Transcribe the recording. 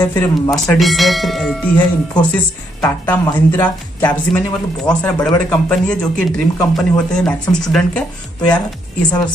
फिर मर्सिडीज है, फिर LT है, इन्फोसिस, टाटा, महिंद्रा, कैपजेमिनी, मतलब बहुत सारे बड़े बड़े कंपनी है जो कि ड्रीम कंपनी होते हैं मैक्सिमम स्टूडेंट के। तो यार ये सब।